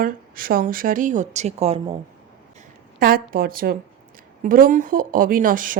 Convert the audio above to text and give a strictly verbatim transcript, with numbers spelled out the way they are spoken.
সংসারই হচ্ছে কর্ম। তাৎপর্য: ব্রহ্ম অবিনশ্বর।